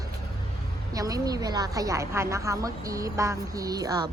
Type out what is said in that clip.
ยังไม่มีเวลาขยายพันธุ์นะคะ เมื่อกี้บางที